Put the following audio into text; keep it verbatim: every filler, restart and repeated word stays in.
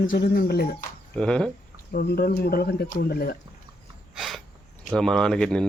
చూడింది ఉండలేదు. రెండు రోజులు మూడు రోజుల కంటే ఎక్కువ ఉండలేదు. సో మా నాన్నకి నిన్న.